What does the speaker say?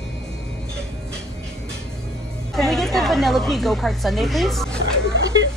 Can we get the Vanellope Go-Kart Sundae, please?